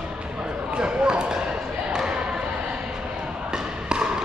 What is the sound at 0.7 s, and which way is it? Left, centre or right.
Basketball bounce, right.